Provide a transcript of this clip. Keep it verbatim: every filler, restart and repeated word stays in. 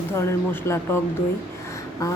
ধরনের মশলা, টক দই।